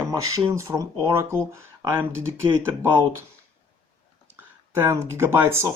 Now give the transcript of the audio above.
Machine from Oracle. I am dedicated about 10 gigabytes of